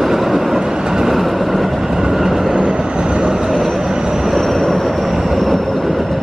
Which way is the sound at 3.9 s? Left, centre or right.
Centre.